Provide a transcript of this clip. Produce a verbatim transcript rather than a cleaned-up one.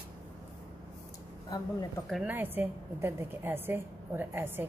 अब हमने पकड़ना है इसे, इधर देखे ऐसे और ऐसे।